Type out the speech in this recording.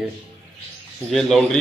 ये लॉन्ड्री।